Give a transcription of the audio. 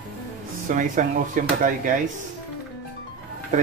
So may isang option pa tayo guys. Try.